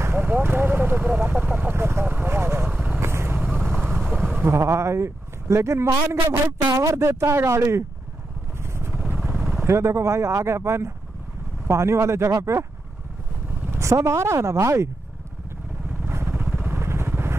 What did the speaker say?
भाई, लेकिन मान गए भाई, पावर देता है गाड़ी। ये देखो भाई आ गए अपन पानी वाले जगह पे। सब आ रहा है ना भाई।